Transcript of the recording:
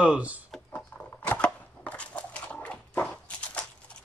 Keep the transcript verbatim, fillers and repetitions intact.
Those.